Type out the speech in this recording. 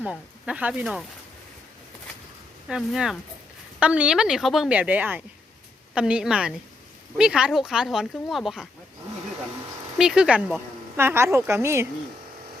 หม่องนะคะ พี่น้อง งามงามตำหนี้มันนี่เขาเบิ่งแบบใดอ้ายตำหนี้มานี่ มีขาโถกขาถอนคืองัวบ่ค่ะ มีคือกัน มีคือกันบ่มาขาโถกก็มี มี